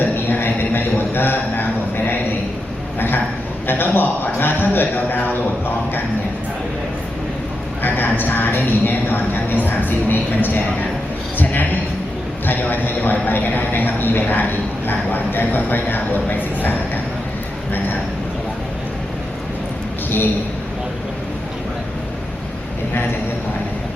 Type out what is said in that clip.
มีอะไรเป็นประโยชน์ก็ดาวน์โหลดไปได้เลยนะครับ แต่ต้องบอกก่อนว่าถ้าเกิดเราดาวน์โหลดพร้อมกันเนี่ย อาการช้าได้มีแน่นอนครับใน 30 เมกมันแชร์กัน ฉะนั้น ทยอยทยอยไปก็ได้นะครับ มีเวลาอีกหลายวันก็ค่อยๆดาวน์โหลดไปศึกษากัน นะครับ โอเค น่าจะเรียบร้อยแล้ว